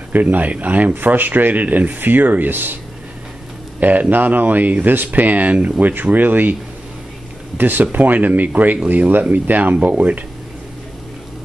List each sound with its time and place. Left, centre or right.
0.1 s speech: right
0.9 s speech: right
3.8 s speech: right
7.5 s speech: right